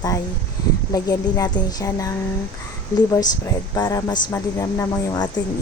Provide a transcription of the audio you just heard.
Lagyan din natin siya ng liver spread para mas malinamnam yung ating.